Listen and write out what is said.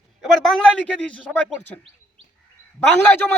এবার বাংলায় লিখে দিয়েছি, সবাই পড়ছেন, বাংলায় জমা।